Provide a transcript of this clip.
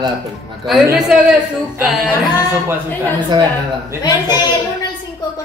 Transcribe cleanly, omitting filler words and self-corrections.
Pero me A mí me sabe azúcar. A mí me supo azúcar. No me sabe a nada. Del 1 al 5.